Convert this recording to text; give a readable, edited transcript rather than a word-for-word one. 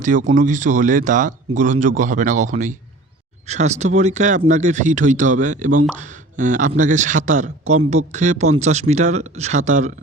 কোনো কিছু হলে তা গ্রহণযোগ্য হবে না কখনোই। স্বাস্থ্য পরীক্ষায় আপনাকে ফিট হইতে হবে এবং আপনাকে সাঁতার কমপক্ষে 50 মিটার সাঁতার।